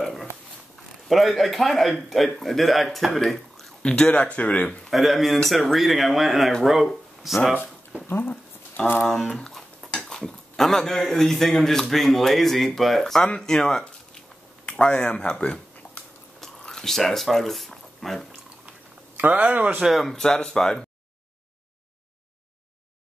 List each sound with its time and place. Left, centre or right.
0.0 s a sound: centre
1.0 s speech: centre
3.8 s speech: centre
4.8 s speech: centre
8.1 s a sound: left
9.3 s a sound: centre
9.9 s speech: centre
16.3 s biting: centre
19.1 s speech: right
19.8 s speech: centre